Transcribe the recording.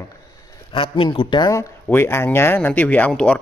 Admin gudang, WA-nya nanti WA untuk.